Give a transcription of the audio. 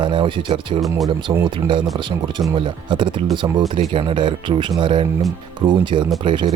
അനാവശ്യ ചർച്ചകളും മൂലം സമൂഹത്തിലുണ്ടാകുന്ന പ്രശ്നം കുറച്ചൊന്നുമല്ല. അത്തരത്തിലൊരു സംഭവത്തിലേക്കാണ് ഡയറക്ടർ വിഷ്ണുനാരായണനും ക്രൂവും ചേർന്ന് പ്രേക്ഷകരെ